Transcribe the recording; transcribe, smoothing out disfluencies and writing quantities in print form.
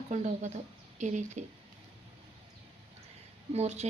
ಹಾಕೊಂಡು ಹೋಗೋದು ಈ ರೀತಿ. 3 ಚೈನ್.